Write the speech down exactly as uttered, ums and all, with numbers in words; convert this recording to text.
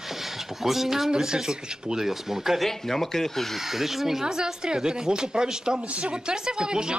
Успокой се, спри се, защото ще полудя и аз, моля. Къде? Няма къде да ходиш. Къде ще ходиш? Заминавам за Австрия. Къде? Какво ще правиш там? Ще го търся, Боби. Какво ще